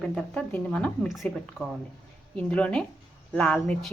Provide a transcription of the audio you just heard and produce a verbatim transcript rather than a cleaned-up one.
అయిపోయిన తర్వాత దీన్ని మనం మిక్సీ పెట్టుకోవాలి. ఇందులోనే లాల్ మిర్చి.